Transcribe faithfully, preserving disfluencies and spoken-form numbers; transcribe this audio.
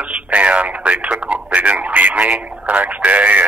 And they took, they didn't feed me the next day.